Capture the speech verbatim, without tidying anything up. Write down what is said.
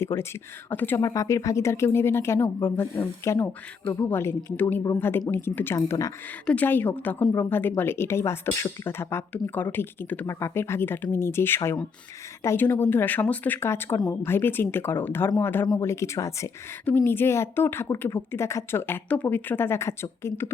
করেছি, অথচ আমার পাপের ভাগিদার কেউ নেবে না কেন? ব্রহ্মা কেন? প্রভু বলেন, কিন্তু উনি ব্রহ্মাদেব, উনি কিন্তু জানতো না। তো যাই হোক, তখন ব্রহ্মাদেব বলে, এটাই বাস্তব সত্যি কথা, পাপ তুমি করো ঠিকই, কিন্তু তোমার পাপের ভাগিদার তুমি নিজেই স্বয়ং। তাই জন্য বন্ধুরা, সমস্ত কাজকর্ম ভেবে চিন্তে করো, ধর্ম অধর্ম বলে কিছু আছে। তুমি নিজে এত ঠাকুরকে ভক্তি দেখাচ্ছ, এত পবিত্রতা দেখাচ্ছ, কিন্তু।